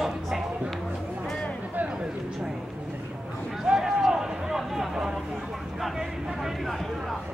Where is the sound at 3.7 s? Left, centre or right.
Centre.